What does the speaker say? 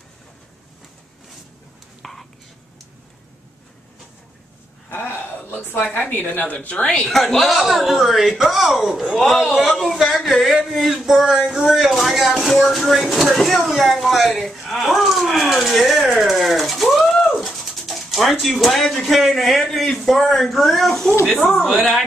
Looks like I need another drink. Another drink. Oh, Whoa. Well, welcome back to Anthony's Bar and Grill. I got more drinks for you, young lady. Oh, yeah. Woo! Aren't you glad you came to Anthony's Bar and Grill? This is what I